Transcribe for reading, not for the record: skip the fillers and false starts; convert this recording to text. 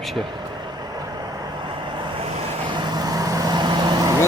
Вообще.